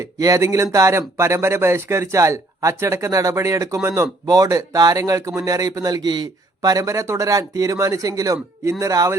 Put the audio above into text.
ഏതെങ്കിലും താരം പരമ്പര ബഹിഷ്കരിച്ചാൽ അച്ചടക്ക നടപടിയെടുക്കുമെന്നും ബോർഡ് താരങ്ങൾക്ക് മുന്നറിയിപ്പ് നൽകി. പരമ്പര തുടരാൻ തീരുമാനിച്ചെങ്കിലും ഇന്ന്.